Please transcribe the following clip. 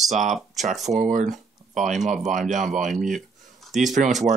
Stop, track forward, volume up, volume down, volume mute. These pretty much work.